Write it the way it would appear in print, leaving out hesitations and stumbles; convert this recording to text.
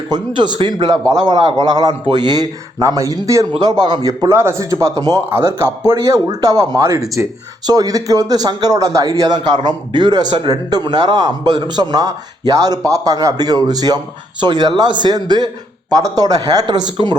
கொஞ்சம் ஸ்க்ரீன் பிளேல வளவலா கொலகலான்னு போய் நம்ம இந்தியன் முதல் பாகம் எப்படிலாம் ரசித்து பார்த்தோமோ அதற்கு அப்படியே உல்டாவாக மாறிடுச்சு. ஸோ இதுக்கு வந்து சங்கரோட அந்த ஐடியா தான் காரணம். டியூரேஷன் 2 மணி நேரம் 50 நிமிஷம்னா யார் பார்ப்பாங்க அப்படிங்கிற ஒரு விஷயம். ஸோ இதெல்லாம் சேர்ந்து படத்தோட ஹேட்டர்ஸுக்கும்.